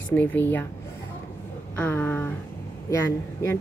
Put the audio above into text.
Nivea. Yan.